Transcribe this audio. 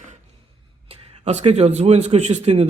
А скажіть, от з воїнської частини.